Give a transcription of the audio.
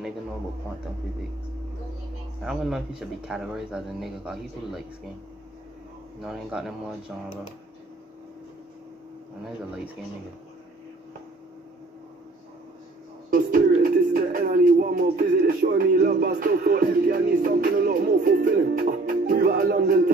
Nigga know about quantum physics. I don't know if he should be categorized as a nigga, cause he too light skin. You know, they ain't got no more genre. And he's a light skin nigga. Spirit, if this is the end, I need one more visit to show me love, but I still feel empty. I need something a lot more fulfilling. Move out of London.